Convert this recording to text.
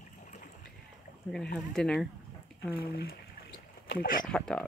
We're gonna have dinner. We got hot dogs.